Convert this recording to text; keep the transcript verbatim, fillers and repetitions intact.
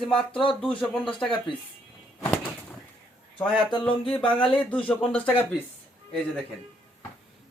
মাত্র দুইশো পঞ্চাশ টাকা পিস। ছয় হাতের লুঙ্গি বাঙালি দুইশো পঞ্চাশ টাকা পিস। এই যে দেখেন।